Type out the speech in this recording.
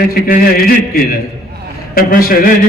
ठिकाणी आयोजित केलं. आपण सर्वांनी.